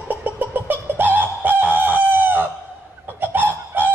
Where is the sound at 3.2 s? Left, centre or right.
Right.